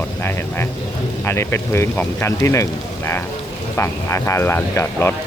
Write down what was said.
นะเห็นไหม อันนี้เป็นพื้นของชั้นที่1นะฝั่งอาคารลานจอดรถ